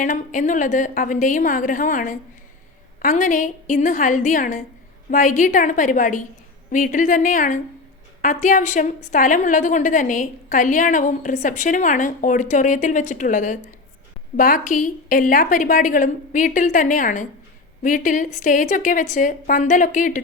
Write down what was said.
വേണം എന്നുള്ളത് അവന്റെയും ആഗ്രഹമാണ്. അങ്ങനെ ഇന്ന് ഹൽദിയാണ്. വൈകിട്ടാണ് പരിപാടി. വീട്ടിൽ തന്നെയാണ്. അത്യാവശ്യം സ്ഥലമുള്ളത് കൊണ്ട് തന്നെ കല്യാണവും റിസപ്ഷനുമാണ് ഓഡിറ്റോറിയത്തിൽ വെച്ചിട്ടുള്ളത്. ബാക്കി എല്ലാ പരിപാടികളും വീട്ടിൽ തന്നെയാണ്. വീട്ടിൽ സ്റ്റേജൊക്കെ വെച്ച് പന്തലൊക്കെ ഇട്ടിട്ടുണ്ട്.